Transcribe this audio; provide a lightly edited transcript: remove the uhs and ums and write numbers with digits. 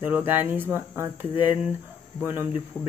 Dans l'organisme entraînent bon nombre de problèmes.